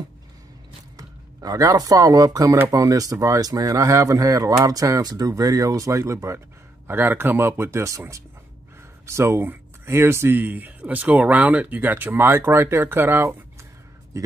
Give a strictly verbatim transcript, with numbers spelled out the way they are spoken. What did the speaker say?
I got a follow-up coming up on this device, man. I haven't had a lot of times to do videos lately, but I gotta come up with this one. So here's the, let's go around it. You got your mic right there cut out. You